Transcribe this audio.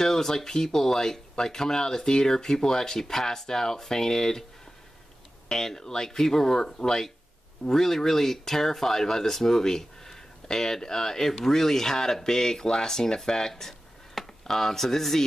Shows like people like coming out of the theater, people actually passed out, fainted, and like people were like really, really terrified by this movie, and it really had a big lasting effect. So this is the